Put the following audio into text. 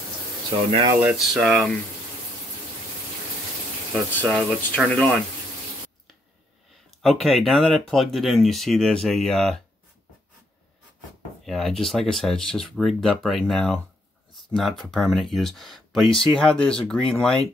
So now let's turn it on. Okay, now that I plugged it in, you see there's a yeah, I just, like I said, it's just rigged up right now. It's not for permanent use. But you see how there's a green light?